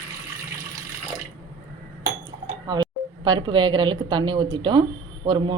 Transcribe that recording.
அவ்வளோ பருப்பு வேகிற அளவுக்கு தண்ணி ஊற்றிட்டோம். ஒரு